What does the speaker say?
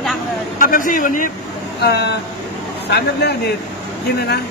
ดังเลย เอาเป๊ปซี่วันนี้ สามยกแรกนี่กินเลยนะ